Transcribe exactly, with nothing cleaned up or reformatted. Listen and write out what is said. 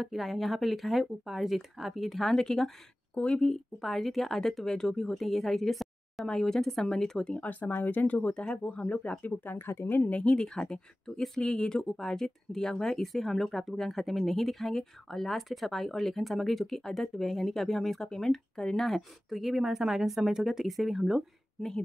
किराया, यहाँ पर लिखा है उपार्जित, आप ये ध्यान रखिएगा, कोई भी उपार्जित या अदत्त व्यय जो भी होते हैं ये सारी चीज़ें समायोजन से संबंधित होती हैं और समायोजन जो होता है वो हम लोग प्राप्ति भुगतान खाते में नहीं दिखाते, तो इसलिए ये जो उपार्जित दिया हुआ है इसे हम लोग प्राप्ति भुगतान खाते में नहीं दिखाएंगे। और लास्ट है छपाई और लेखन सामग्री जो कि अदत्त व्यय, यानी कि अभी हमें इसका पेमेंट करना है, तो ये भी हमारा समायोजन से संबंधित हो गया, तो इसे भी हम लोग नहीं।